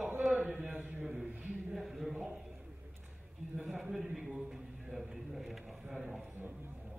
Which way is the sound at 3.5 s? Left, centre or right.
Centre.